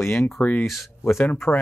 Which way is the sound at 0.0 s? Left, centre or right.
Left.